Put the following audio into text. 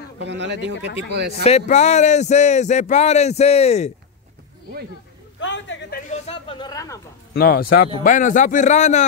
Como no les dijo qué tipo de sapo. Sepárense, sepárense. Uy. ¿Cómo que te digo sapo, no rana, pa? No, sapo. Bueno, sapo y rana.